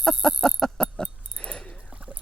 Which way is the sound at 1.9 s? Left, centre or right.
Right.